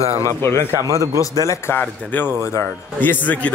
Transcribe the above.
Não, mas o problema é que a Amanda, o gosto dela é caro, entendeu, Eduardo? E esses aqui,